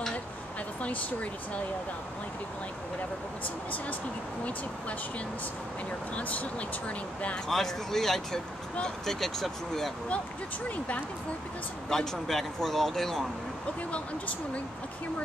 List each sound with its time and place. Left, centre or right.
0.8 s speech: left
6.1 s speech: left
7.4 s speech: centre
11.9 s speech: centre
13.9 s speech: left